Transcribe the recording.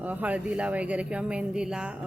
हळदीला वगैरे किंवा मेहंदीला.